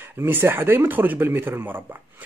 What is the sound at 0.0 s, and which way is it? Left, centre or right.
Speech, right.